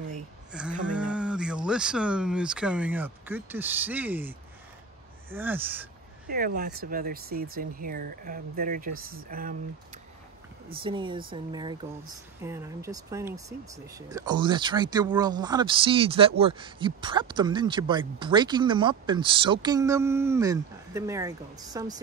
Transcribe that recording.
Coming up. The alyssum is coming up. Good to see. Yes. There are lots of other seeds in here that are just zinnias and marigolds, and I'm just planting seeds this year. Oh, that's right. There were a lot of seeds that were, you prepped them, didn't you, by breaking them up and soaking them? And the marigolds. Some